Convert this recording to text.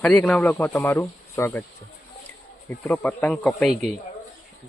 ફરી એક નવા બ્લોગમાં તમારું સ્વાગત છે. મિત્રો, પતંગ કપાઈ ગઈ.